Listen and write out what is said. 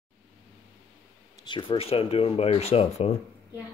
It's your first time doing them by yourself, huh? Yeah.